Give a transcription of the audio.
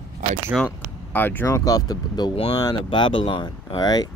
Are drunk off the wine of Babylon, all right?